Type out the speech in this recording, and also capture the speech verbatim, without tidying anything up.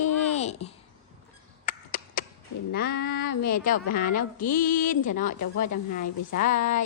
เห็นนะแม่เจ้าไปหาแนวกินชะเนาะเจ้าพ่อจังหายไปใช้